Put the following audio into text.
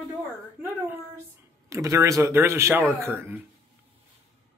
Door. No doors. But there is a shower curtain.